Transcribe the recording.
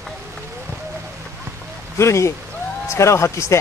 フルに力を発揮して。